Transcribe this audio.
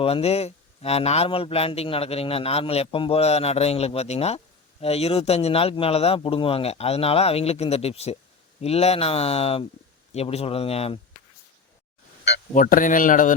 வந்து normal planting நடக்கிறீங்கன்னா, normal எப்போ போல் நடுறவங்களுக்கு பார்த்தீங்கன்னா 25 நாளுக்கு மேலே தான் பிடுங்குவாங்க. அதனால அவங்களுக்கு இந்த டிப்ஸு. இல்லை நான் எப்படி சொல்கிறதுங்க, ஒற்றை நெல் நடவு.